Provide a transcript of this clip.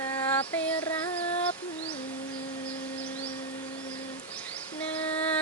ไปรับ น